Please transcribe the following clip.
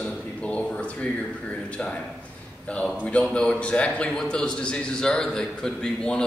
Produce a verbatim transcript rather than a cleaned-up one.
Of people over a three-year period of time. Uh, we don't know exactly what those diseases are. They could be one